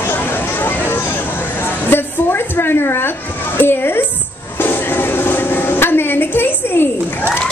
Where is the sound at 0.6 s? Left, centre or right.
Left.